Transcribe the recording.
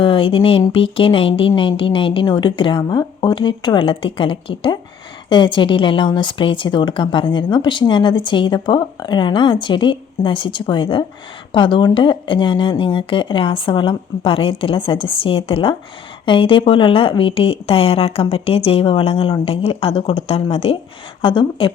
ഇതിന് NPK 19 19 19 1 gram 1 litre വെള്ളത്തിൽ കലക്കിയിട്ട് ചെടിയിലെല്ലാം ഒന്ന് സ്പ്രേ ചെയ്ത് കൊടുക്കാൻ പറഞ്ഞിരുന്നു. പക്ഷെ ഞാനത് ചെയ്തപ്പോഴാണ് ആ ചെടി നശിച്ചു പോയത്. അപ്പോൾ അതുകൊണ്ട് ഞാൻ നിങ്ങൾക്ക് രാസവളം പറയത്തില്ല, സജസ്റ്റ് ചെയ്യത്തില്ല. ഇതേപോലുള്ള വീട്ടിൽ തയ്യാറാക്കാൻ പറ്റിയ ജൈവവളങ്ങളുണ്ടെങ്കിൽ അത് കൊടുത്താൽ മതി. അതും.